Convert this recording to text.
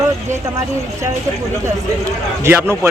જે તમારી ઈચ્છા હોય તે પૂરી થશે. જી, આપનું.